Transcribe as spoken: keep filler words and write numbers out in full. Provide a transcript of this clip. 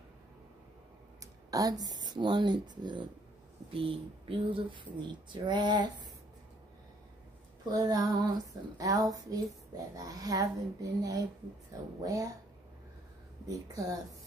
I just wanted to be beautifully dressed, put on some outfits that I haven't been able to wear because